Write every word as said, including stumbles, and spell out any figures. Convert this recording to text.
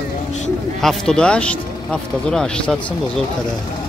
Ҳафтоду ҳашт, ҳафт ҳазору ҳаштсад сум бозор карда.